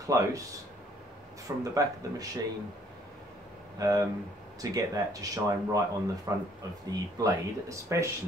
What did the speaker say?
Close from the back of the machine to get that to shine right on the front of the blade, especially.